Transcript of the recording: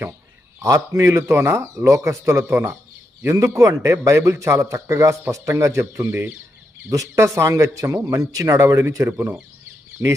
ఆత్మీయులతోనా లోకస్తులతోనా? ఎందుకు అంటే బైబిల్ చాలా చక్కగా స్పష్టంగా చెప్తుంది, దుష్ట సాంగత్యము మంచి నడవడిని చెరుపును. నీ